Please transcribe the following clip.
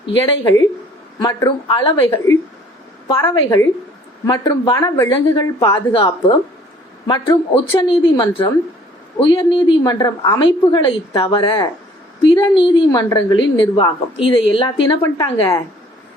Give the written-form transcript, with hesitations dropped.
எடைகள் மற்றும் அளவைகள், பறவைகள் மற்றும் வனவிலங்குகள் பாதுகாப்பு மற்றும் உச்சநீதிமன்றம், உயர்நீதிமன்றம் அமைப்புகளை தவிர பிற நீதிமன்றங்களின் நிர்வாகம். இதை எல்லாத்தையும் என்ன பண்ணிட்டாங்க?